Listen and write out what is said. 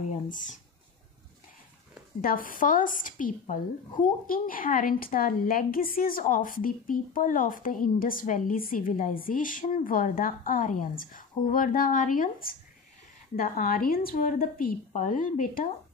Aryans. The first people who inherit the legacies of the people of the Indus Valley civilization were the Aryans. Who were the Aryans? The Aryans were the people, beta.